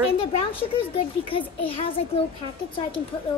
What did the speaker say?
And the brown sugar is good because it has like little packets, so I can put little